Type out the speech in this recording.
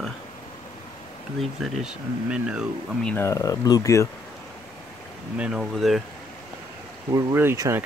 I believe that is a minnow. I mean a bluegill minnow over there. We're really trying to